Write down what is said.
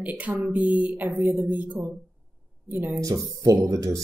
It can be every other week or, you know. So follow the dosage.